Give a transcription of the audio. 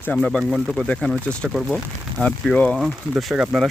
আমরা বাঙ্গনটুকু দেখানোর চেষ্টা করব। আর প্রিয় দর্শক, আপনারা।